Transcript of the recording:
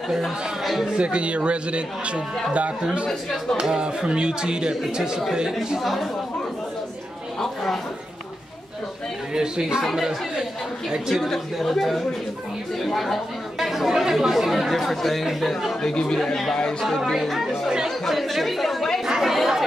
Second year residential doctors from UT that participate. You see some of the activities that are done. You see the different things that they give you the advice, they do health check.